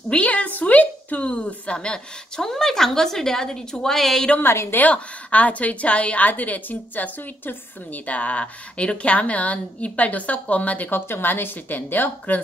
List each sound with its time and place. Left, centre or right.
0.1 s a woman's voice: left; by 4.3 s centre
4.6 s a woman's voice: left
10.9 s a woman's voice: left